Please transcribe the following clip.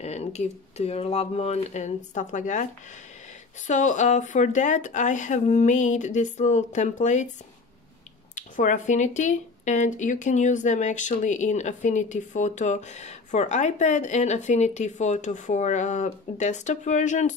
And give to your loved one and stuff like that. So for that I have made these little templates for Affinity, and you can use them actually in Affinity Photo for iPad and Affinity Photo for desktop version.